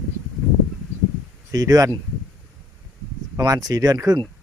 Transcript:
4 เดือน ประมาณ 4 เดือนครึ่ง